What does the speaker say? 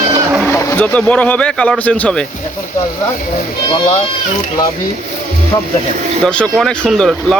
যত বড় হবে কালার চেঞ্জ হবে। এখন কাজলা, গলা, চুট, লাভি সব দেখেন। দর্শক, অনেক সুন্দর।